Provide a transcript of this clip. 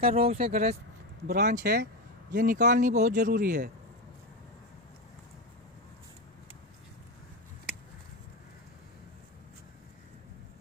रोग से ग्रस्त ब्रांच है, ये निकालनी बहुत ज़रूरी है।